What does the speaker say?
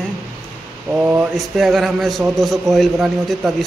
और इस पर अगर हमें 100-200 कॉइल बनानी होती तभी।